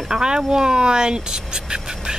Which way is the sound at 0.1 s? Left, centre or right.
Right.